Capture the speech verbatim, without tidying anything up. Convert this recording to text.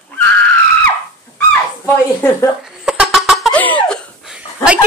Spoiler. I